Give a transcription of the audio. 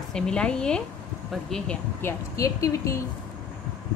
से मिलाइए। और ये है आपकी आज की एक्टिविटी।